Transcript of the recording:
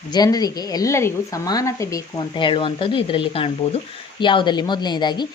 ಜನರಿಗೆ ಎಲ್ಲರಿಗೂ ಸಮಾನತೆ ಬೇಕು ಅಂತ ಹೇಳುವಂಥದ್ದು ಇದರಲ್ಲಿ ಕಾಣ್ಬೋದು. ಯಾವುದಲ್ಲಿ? ಮೊದಲನೇದಾಗಿ.